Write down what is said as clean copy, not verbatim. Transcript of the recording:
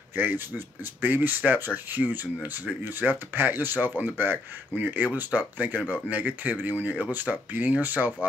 Okay, it's baby steps are huge in this. You have to pat yourself on the back when you're able to stop thinking about negativity, when you're able to stop beating yourself up.